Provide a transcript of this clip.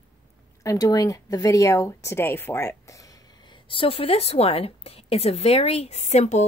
I'm doing the video today for it. So for this one, it's a very simple